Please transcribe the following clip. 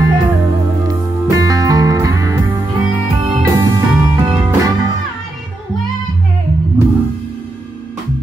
Hey, hey, not either way.